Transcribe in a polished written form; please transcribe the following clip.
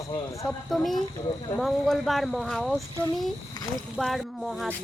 সপ্তমী, মঙ্গলবার মহা অষ্টমী, বুধবার মহা।